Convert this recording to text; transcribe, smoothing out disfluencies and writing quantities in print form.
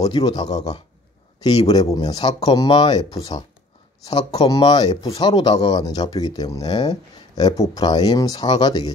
어디로 다가가? 대입을 해보면 4, F4, 4, F4로 다가가는 좌표이기 때문에 F'4가 되겠죠.